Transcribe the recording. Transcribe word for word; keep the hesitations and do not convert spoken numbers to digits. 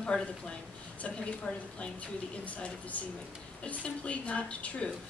Part of the plane, some heavy part of the plane through the inside of the C-wing. It's simply not true.